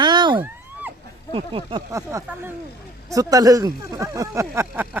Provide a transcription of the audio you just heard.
อ้าว สุดตะลึง